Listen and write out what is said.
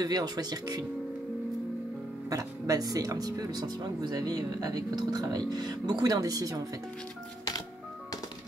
Devez en choisir qu'une. Voilà, bah, c'est un petit peu le sentiment que vous avez avec votre travail. Beaucoup d'indécision en fait.